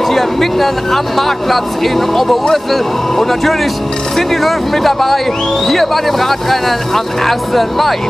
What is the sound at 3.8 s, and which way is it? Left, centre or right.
Music, centre.